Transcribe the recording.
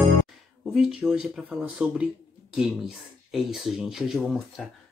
O vídeo de hoje é para falar sobre games. É isso, gente. Hoje eu vou mostrar.